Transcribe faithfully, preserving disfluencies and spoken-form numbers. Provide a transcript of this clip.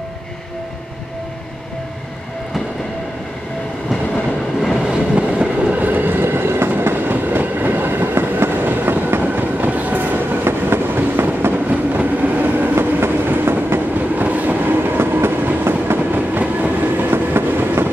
(no speech)